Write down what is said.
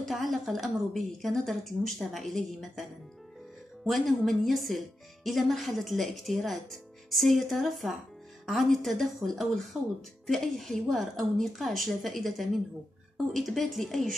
تعلق الأمر به كنظرة المجتمع إليه مثلا، وأنه من يصل إلى مرحلة اللا اكتراث سيترفع عن التدخل أو الخوض في أي حوار أو نقاش لا فائدة منه، أو إثبات لأي.